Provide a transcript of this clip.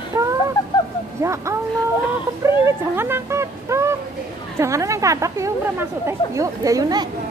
Kathok. Ya Allah, kepriwe jangan nang kathok. Jangan nang kathok yuk, ora masuk teh. Yuk, ya yuk nek.